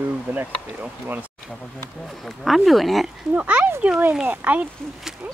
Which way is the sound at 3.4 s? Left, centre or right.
Right.